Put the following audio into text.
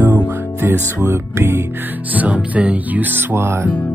This would be something you swat.